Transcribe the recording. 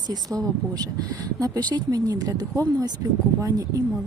Слово Боже. Напишіть мені для духовного спілкування і молитви.